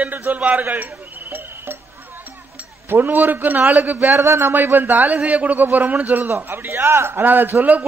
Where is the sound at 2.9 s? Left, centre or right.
Right.